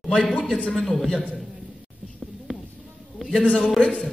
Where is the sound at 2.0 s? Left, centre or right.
Centre.